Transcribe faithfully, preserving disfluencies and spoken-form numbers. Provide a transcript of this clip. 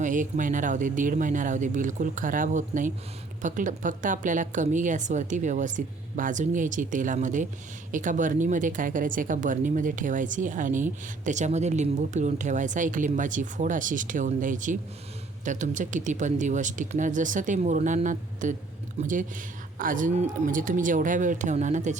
एक महिना राहू दे, दीड महिना राहू दे, बिलकुल खराब होत नाही. फक्त फक्त आपल्याला कमी गॅसवरती व्यवस्थित भाजून घ्यायची तेलामध्ये. एका बरणीमध्ये काय करायचं, एका बरणीमध्ये ठेवायची आणि त्याच्यामध्ये लिंबू पिळून ठेवायचा, एक लिंबाची फोड अशीच ठेवून द्यायची, तर तुमचं किती पण दिवस टिकणार. जसं ते मुरणार ना, त म्हणजे अजून म्हणजे तुम्ही जेवढ्या वेळ ठेवणार ना त्याची.